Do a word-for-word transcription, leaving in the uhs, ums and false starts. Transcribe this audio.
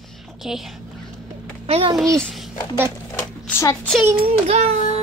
Okay. I'm gonna use the cha-ching gun.